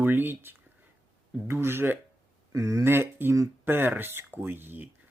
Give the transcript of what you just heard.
Століть дуже неімперської.